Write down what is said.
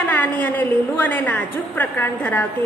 નાની અને લીલું અને નાજુક પ્રકાંડ ધરાવતી.